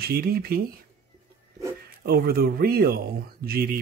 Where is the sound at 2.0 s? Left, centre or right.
Right.